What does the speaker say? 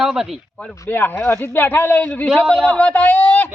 બધી. પણ બે હજી બેઠા લઈ રીસે બોલવાની વાત આએ.